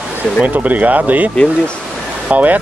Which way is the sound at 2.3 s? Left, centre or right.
Right.